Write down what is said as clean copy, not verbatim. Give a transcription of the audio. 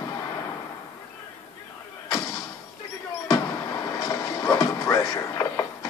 Keep up the pressure.